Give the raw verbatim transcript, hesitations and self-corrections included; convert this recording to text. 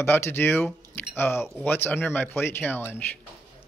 About to do uh, what's under my plate challenge.